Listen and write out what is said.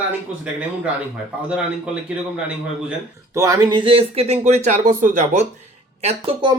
Running করছি, দেখেন এমন রানিং হয়, পাউডার রানিং করলে কিরকম রানিং হয় বুঝেন। তো আমি নিজে স্কেটিং করি 4 বছর যাবত, এত কম।